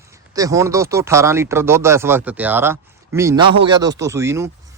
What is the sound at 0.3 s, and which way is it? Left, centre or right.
Speech, centre.